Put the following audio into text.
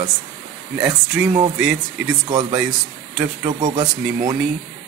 In extreme of age, it is caused by Streptococcus pneumoniae.